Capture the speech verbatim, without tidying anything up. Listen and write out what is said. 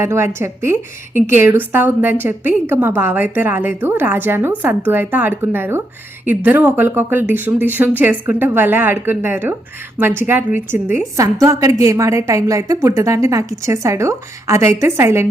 అని చెప్పి ఇంకేడుస్తా ఉందని చెప్పి ఇంకా మా బావ అయితే రాలేదు. రాజాను సంతు అయితే ఆడుకున్నారు. ఇద్దరు ఒకరికొకరు డిషుమ్ డిషుమ్ చేసుకుంటే భలే ఆడుకున్నారు. మంచిగా అనిపించింది. సంతు అక్కడ గేమ్ ఆడే టైంలో అయితే బుడ్డదాన్ని నాకు ఇచ్చేశాడు. అదైతే సైలెంట్.